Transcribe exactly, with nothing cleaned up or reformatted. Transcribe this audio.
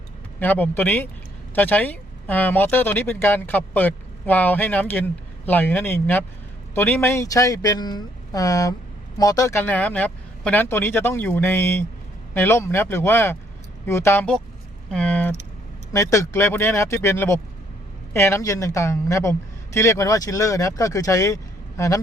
นะครับผมตัวนี้จะใช้ มอเตอร์ตัวนี้เป็นการขับเปิดวาล์วให้น้ำเย็นไหลนั่นเองนะครับ ตัวนี้ไม่ใช่เป็น มอเตอร์กันน้ำนะครับ เพราะฉะนั้นตัวนี้จะต้องอยู่ในในร่มนะครับ หรือว่าอยู่ตามพวก ในตึกอะไรพวกนี้นะครับ ที่เป็นระบบ แอร์น้ำเย็นต่างๆนะครับผมที่เรียกกันว่า chiller นะครับ ก็คือใช้น้ำ